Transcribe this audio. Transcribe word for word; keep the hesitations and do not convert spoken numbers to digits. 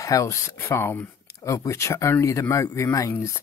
House Farm, of which only the moat remains.